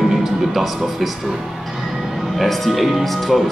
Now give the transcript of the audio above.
Into the dust of history. As the 80s closed.